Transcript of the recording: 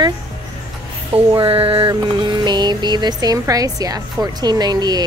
For maybe the same price, yeah, $14.98.